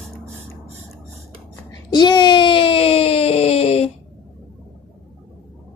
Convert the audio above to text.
Yeay!